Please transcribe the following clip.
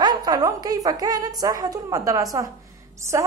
قال لهم كيف كانت ساحة المدرسة؟